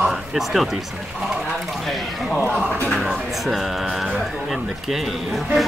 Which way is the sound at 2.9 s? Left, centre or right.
Centre.